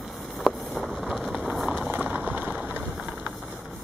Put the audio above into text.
(no speech)